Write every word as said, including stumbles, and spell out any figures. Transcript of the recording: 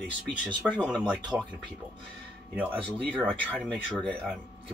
Speech, especially when I'm like talking to people. You know, as a leader, I try to make sure that I'm